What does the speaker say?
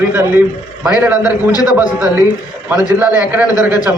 తల్లి, మహిళలందరికీ ఉచిత బస్సు తల్లి. మన జిల్లాలో ఎక్కడైనా తిరగచ్చమ్మా.